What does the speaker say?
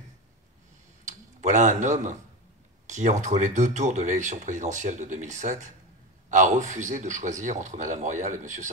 Voilà un homme qui, entre les deux tours de l'élection présidentielle de 2007, a refusé de choisir entre Madame Royal et M.